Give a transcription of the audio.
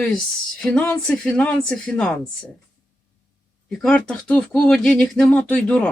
Тобто фінанси, фінанси, фінанси. І карта: хто в кого денег нема, той дурак.